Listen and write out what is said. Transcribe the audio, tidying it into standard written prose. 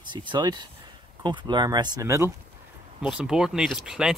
Seat side, comfortable armrest in the middle. Most importantly, there's plenty